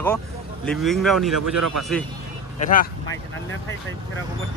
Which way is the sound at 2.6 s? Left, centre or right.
Centre.